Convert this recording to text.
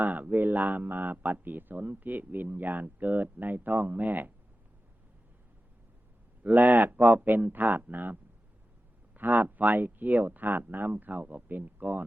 เวลามาปฏิสนธิวิญญาณเกิดในท้องแม่ แรกก็เป็นธาตุน้ำ ธาตุไฟเคี่ยวธาตุน้ำเข้าก็เป็นก้อน